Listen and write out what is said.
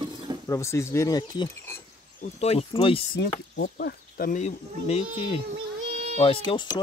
Pra vocês verem aqui o toicinho. O toicinho. Opa, tá meio que... Ó, esse aqui é o